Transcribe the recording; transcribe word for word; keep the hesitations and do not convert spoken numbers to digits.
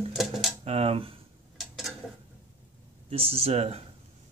Um, this is a.